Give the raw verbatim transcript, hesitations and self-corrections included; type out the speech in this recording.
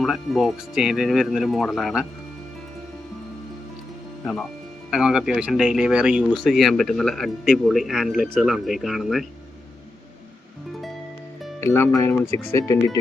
നമ്മുടെ ബോക്സ് ചെയിനിന് വരുന്നൊരു മോഡലാണ് ആണോ. അതൊക്കെ നമുക്ക് അത്യാവശ്യം daily wear use ചെയ്യാൻ പറ്റുന്ന നല്ല അടിപൊളി ആങ്ക്ലെറ്റ്സുകളാണ് ഈ കാണുന്നത്. എല്ലാം nine one six twenty.